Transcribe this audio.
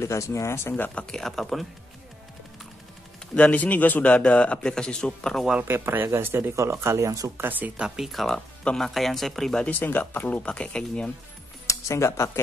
Aplikasinya saya nggak pakai apapun. Dan di sini gue sudah ada aplikasi Super Wallpaper ya guys. Jadi kalau kalian suka sih, tapi kalau pemakaian saya pribadi saya nggak perlu pakai kayak ginian. Saya nggak pakai.